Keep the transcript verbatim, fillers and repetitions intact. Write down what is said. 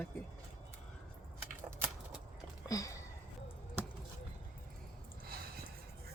নাকি?